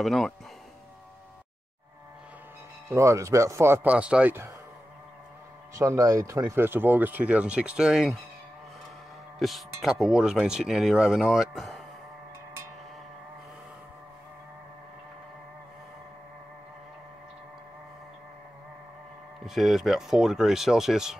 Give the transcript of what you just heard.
Overnight. Right, it's about 5 past 8, Sunday, 21st of August 2016. This cup of water's been sitting out here overnight. You see there's about 4 degrees Celsius.